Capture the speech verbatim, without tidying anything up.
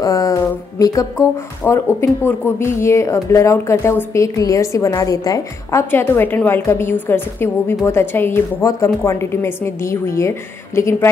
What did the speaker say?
Makeup को और open पोर को भी ये ब्लर आउट करता है, उस पर एक लेयर सी बना देता है। आप चाहे तो wait and wild का भी यूज़ कर सकते हो, वो भी बहुत अच्छा है। ये बहुत कम क्वांटिटी में इसने दी हुई है, लेकिन प्राइस।